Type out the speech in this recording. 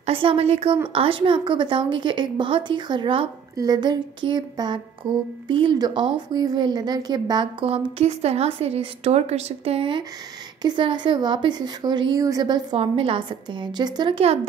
अस्सलाम वालेकुम। आज मैं आपको बताऊंगी कि एक बहुत ही ख़राब लेदर के बैग को, पील्ड ऑफ हुए हुए लेदर के बैग को हम किस तरह से रिस्टोर कर सकते हैं, किस तरह से वापस इसको रीयूजेबल फॉर्म में ला सकते हैं। जिस तरह कि आप